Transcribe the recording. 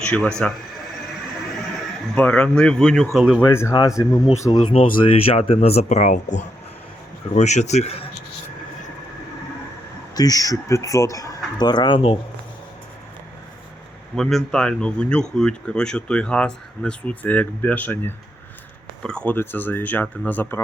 Получилася. Барани винюхали весь газ, і ми мусили знов заїжджати на заправку. Коротше, цих 1500 баранов моментально винюхують, коротше, той газ, несуться як бешені. Приходиться заїжджати на заправку.